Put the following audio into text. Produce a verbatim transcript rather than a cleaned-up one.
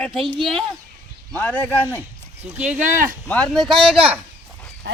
થઈ ગયા. મારેગા નહીં. સુકેગા. માર નહીં ખાએગા.